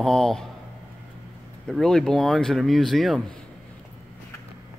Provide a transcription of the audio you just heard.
Hall. It really belongs in a museum.